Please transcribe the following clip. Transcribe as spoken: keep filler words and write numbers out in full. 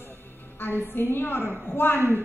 Al señor Juan.